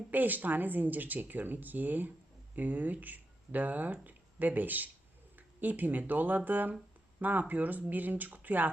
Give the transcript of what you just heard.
5 tane zincir çekiyorum. 2, 3, 4 ve 5. İpimi doladım. Ne yapıyoruz? Birinci kutuya.